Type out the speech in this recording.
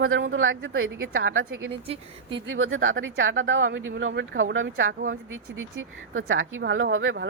ভাজার মতো লাগছে। তো এদিকে চাটা ছেঁকে নিচ্ছি। তিতলি বলছে তাড়াতাড়ি চাটা দাও, আমি ডিমের অমলেট খাবো না, আমি চা খাবো। আমি দিচ্ছি দিচ্ছি। তো চা কি ভালো হবে? ভালো।